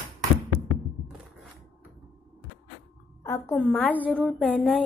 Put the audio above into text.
आपको मास्क ज़रूर पहनना है।